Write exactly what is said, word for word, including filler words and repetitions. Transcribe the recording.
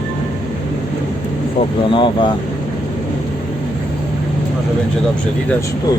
Foglonowa. Może będzie dobrze widać. Tu.